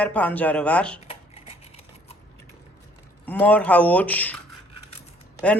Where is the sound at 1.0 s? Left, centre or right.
Centre.